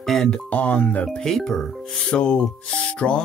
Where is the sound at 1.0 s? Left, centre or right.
Centre.